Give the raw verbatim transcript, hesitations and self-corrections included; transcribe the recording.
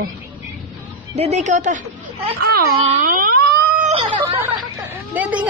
Dede, ikaw ta. Ah! Dede.